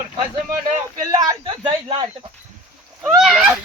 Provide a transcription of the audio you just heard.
પછી મને પેલા તો જઈ લાલ.